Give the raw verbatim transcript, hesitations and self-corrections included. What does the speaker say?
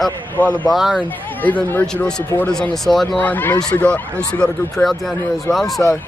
Up by the bar, and even Maroochydore supporters on the sideline. Noosa got Noosa got a good crowd down here as well. So.